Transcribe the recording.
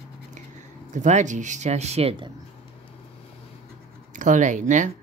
27. Kolejne.